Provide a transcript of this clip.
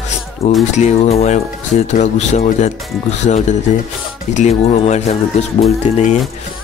वो इसलिए वो हमारे से थोड़ा गुस्सा हो जाते थे, इसलिए वो हमारे सामने कुछ बोलते नहीं है।